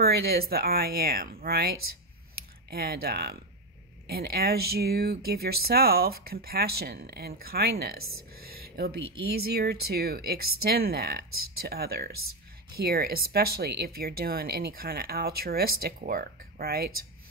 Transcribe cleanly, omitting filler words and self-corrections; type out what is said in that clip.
It is the I am, right? And as you give yourself compassion and kindness, it'll be easier to extend that to others here, especially if you're doing any kind of altruistic work, right?